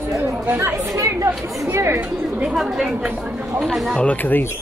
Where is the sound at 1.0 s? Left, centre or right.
Right.